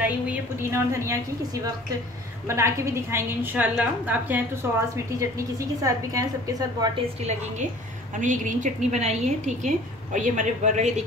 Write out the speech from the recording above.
आई हुई है पुदीना और धनिया की, किसी वक्त बना के भी दिखाएंगे इंशाल्लाह। आप चाहें तो सॉस, मीठी चटनी किसी के साथ भी खाएं, सबके साथ बहुत टेस्टी लगेंगे। हमने ये ग्रीन चटनी बनाई है, ठीक है। और ये हमारे बर्गर।